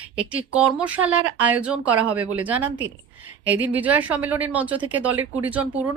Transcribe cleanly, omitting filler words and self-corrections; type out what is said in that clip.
একটি কর্মশালার আয়োজন করা হবে বলে জানান তিনি। এদিন বিজয়া সম্মেলনের মঞ্চ থেকে দলের 20 জন পুরনো